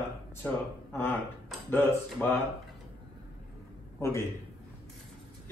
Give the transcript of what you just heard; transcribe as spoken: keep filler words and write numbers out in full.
છ, આઠ, દસ, બાર વગેરે.